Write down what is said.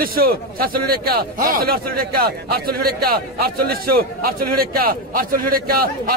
47 টাকা, 48 টাকা, 48 টাকা, 4800, 48 টাকা, 48 টাকা।